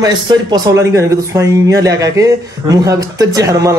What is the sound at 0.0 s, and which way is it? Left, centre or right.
Speech, centre.